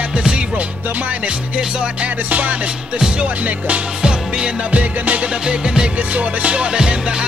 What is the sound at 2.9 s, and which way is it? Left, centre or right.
Music, centre.